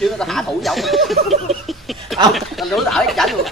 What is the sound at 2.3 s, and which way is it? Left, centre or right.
Speech, centre.